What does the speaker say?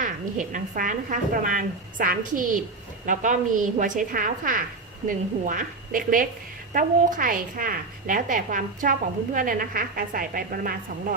มีเห็ดนางฟ้านะคะ ประมาณ 3 ขีด แล้วก็มีหัวไชเท้าค่ะ 1 หัวเล็กๆเต้าหู้ไข่ค่ะ แล้วแต่ความชอบของเพื่อนๆเลยนะคะการใส่ไปประมาณ2หลอด